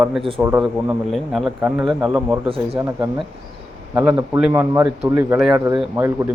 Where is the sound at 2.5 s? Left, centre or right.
Right.